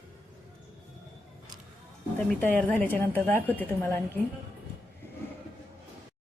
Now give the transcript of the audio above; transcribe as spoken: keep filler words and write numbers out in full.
तर मी तयार झाल्याच्या नंतर दाखवते तुम्हाला आणखी.